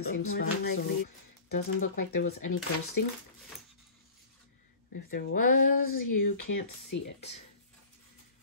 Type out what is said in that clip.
Same spot, so it doesn't look like there was any ghosting. If there was, you can't see it.